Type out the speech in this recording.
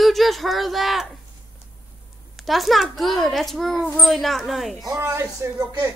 You just heard that? That's not good. That's really, really not nice. All right, Sylvie, okay.